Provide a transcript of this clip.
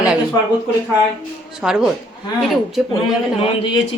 শরবত করে খায়। শরবত? হ্যাঁ। এটা উপচে পড়ে যাবে না? নুন দিয়ে।